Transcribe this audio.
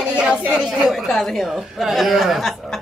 Ain't no spinach dip because of him. Right. Yeah.